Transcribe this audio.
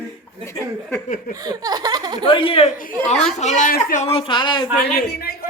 ওই যে আমার শালা এসছে, আমার শালা এসছে।